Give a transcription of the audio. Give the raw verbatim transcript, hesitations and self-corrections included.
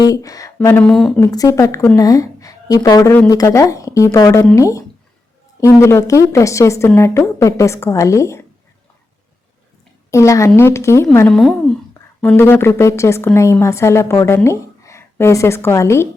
మనము మిక్సీ పట్టుకున్న ఈ పౌడర్ ఉంది కదా, ఈ పౌడర్ని ఇందులోకి ప్రెస్ చేస్తున్నట్టు పెట్టేసుకోవాలి. ఇలా అన్నిటికీ మనము ముందుగా ప్రిపేర్ చేసుకున్న ఈ మసాలా పౌడర్ని వేసేసుకోవాలి.